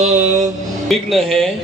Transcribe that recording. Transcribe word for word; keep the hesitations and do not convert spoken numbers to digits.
विघ्न है।